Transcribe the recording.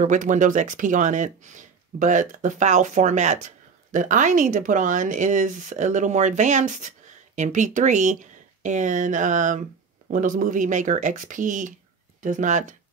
With Windows XP on it, but the file format that I need to put on is a little more advanced, MP3, and Windows Movie Maker XP does not